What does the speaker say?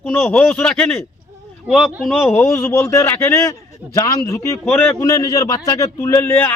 কোনো হোশ রাখেনি, ও কোনো হোশ বলতে রাখেনি, যান ঝুঁকি করে কোনে নিজের বাচ্চাকে তুলে নিয়ে।